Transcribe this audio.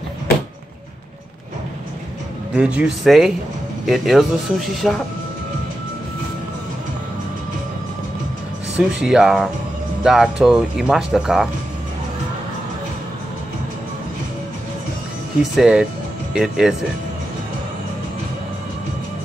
Did you say it is a sushi shop? Sushi ya da to imashita ka? He said it isn't.